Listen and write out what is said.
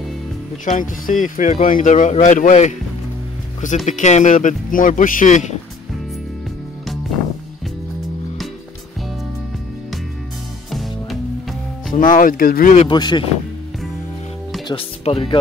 We're trying to see if we are going the right way, because it became a little bit more bushy. So now it gets really bushy. But we got